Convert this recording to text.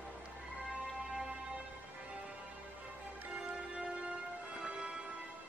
(no speech)